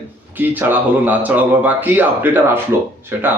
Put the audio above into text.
কি ছাড়া হলো না ছাড়া হলো বা কি আপডেট আর আসলো সেটা।